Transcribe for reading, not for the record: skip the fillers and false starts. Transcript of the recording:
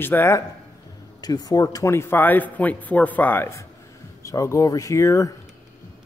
That to 425.45. So I'll go over here.